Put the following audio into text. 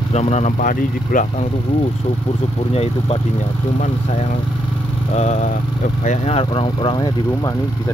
Sudah menanam padi di belakang tuh, subur-suburnya itu padinya. Cuman sayang kayaknya orang-orangnya di rumah nih bisa.